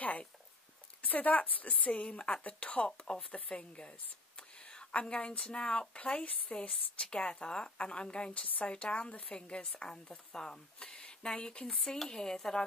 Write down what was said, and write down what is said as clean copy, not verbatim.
Okay, so that's the seam at the top of the fingers. I'm going to now place this together and I'm going to sew down the fingers and the thumb. Now you can see here that I've